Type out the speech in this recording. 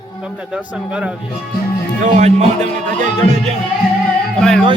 તમને દર્શન કરાવીએ. જો આજ મહાદેવની ધજા ચડે છે, તમે જોઈ.